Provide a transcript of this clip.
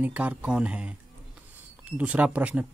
कहानीकार कौन है? दूसरा प्रश्न।